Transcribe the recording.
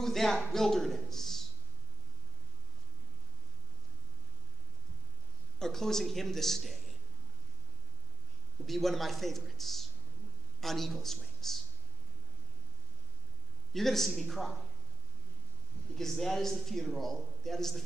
That wilderness. Our closing hymn this day will be one of my favorites, On Eagle's Wings. You're going to see me cry because that is the funeral, that is the